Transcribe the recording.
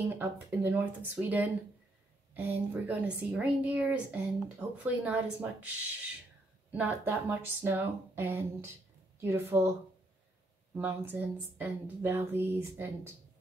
Up in the north of Sweden, and we're gonna see reindeers and hopefully not that much snow, and beautiful mountains and valleys and